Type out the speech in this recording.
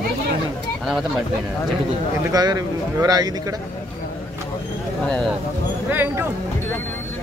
అనామతం పడిపోయినాడు చెట్టు. ఎందుకు ఆగారు? ఎవరు ఆగింది ఇక్కడ?